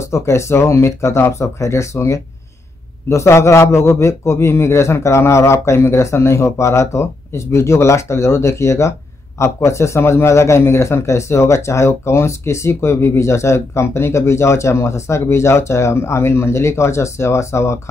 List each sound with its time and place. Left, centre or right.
0.0 s a man's voice: left